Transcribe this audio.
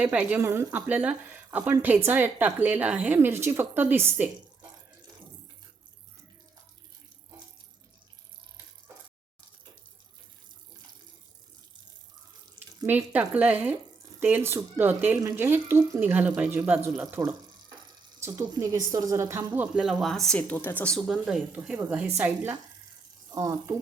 पाहिजे म्हणून आपल्याला आपण ठेचा टाकलेला आहे, मिरची फक्त दिसते. मीठ टाकलं आहे, तेल सुटलं, तेल म्हणजे हे तूप निघालं पाहिजे बाजूला थोडं. तूप निघेस्तोवर जरा थांबू, आपल्याला वास येतो, त्याचा सुगंध येतो. हे बघा, हे साईडला तूप.